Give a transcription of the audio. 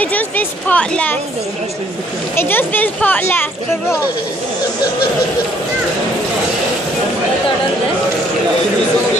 It does this part less. It does this part less, but wrong.